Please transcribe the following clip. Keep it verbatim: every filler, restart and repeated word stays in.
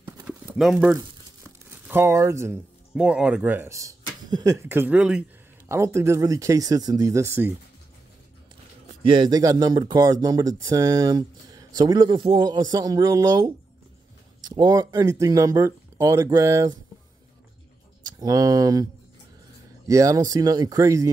Numbered cards and more autographs. 'Cause really, I don't think there's really case hits in these. Let's see. Yeah, they got numbered cards, numbered to ten. So we looking for uh, something real low or anything numbered, autograph. Um, yeah, I don't see nothing crazy.